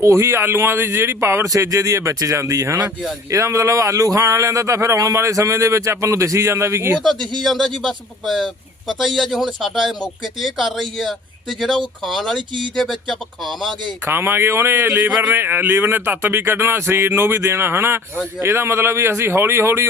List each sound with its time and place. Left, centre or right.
0.0 s speech: right
3.3 s speech: right
7.0 s speech: centre
14.0 s speech: right